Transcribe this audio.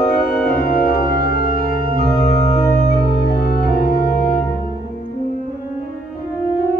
(no speech)